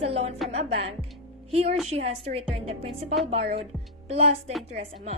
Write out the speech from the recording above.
A loan from a bank, he or she has to return the principal borrowed plus the interest amount.